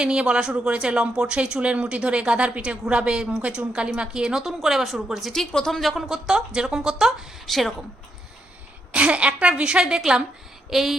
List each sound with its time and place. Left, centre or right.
0.0 s a woman's voice: centre
5.5 s speech: centre
5.9 s a woman's voice: centre
7.4 s speech: centre
8.9 s a woman's voice: right
10.7 s a sound: centre